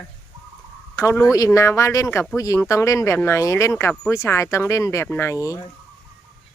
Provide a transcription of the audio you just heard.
เขารู้อีกนะว่าเล่นกับผู้หญิงต้องเล่นแบบไหน เล่นกับผู้ชายต้องเล่นแบบไหน